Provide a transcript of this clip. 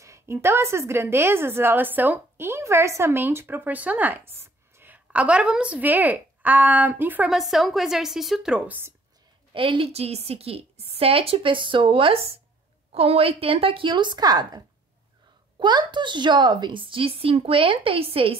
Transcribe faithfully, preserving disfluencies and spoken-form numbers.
Então, essas grandezas, elas são inversamente proporcionais. Agora, vamos ver a informação que o exercício trouxe. Ele disse que sete pessoas com oitenta quilos cada. Quantos jovens de cinquenta e seis